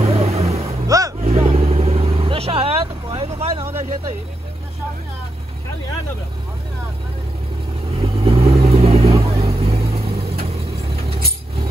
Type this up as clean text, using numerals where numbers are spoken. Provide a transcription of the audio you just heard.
Deixa reto, pô. Aí não vai não, de jeito aí. Deixa alinhado. Deixa alinhado, Gabriel. Alinhado, peraí.